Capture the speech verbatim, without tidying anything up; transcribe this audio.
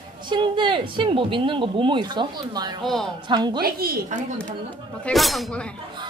신들 신 뭐 믿는 거 뭐뭐 있어? 장군 막 이런 거. 어. 장군? 애기. 장군 장군? 뭐 대가 장군해.